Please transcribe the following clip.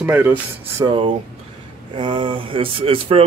Tomatoes, so it's fairly.